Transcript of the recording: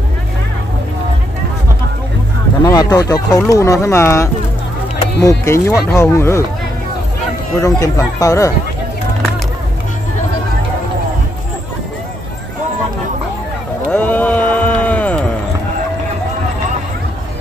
Cov no mas rau cov khau luj no xwb mas mus kev nyuaj dhau lawm. Ua zoo ces npleem taws lawm.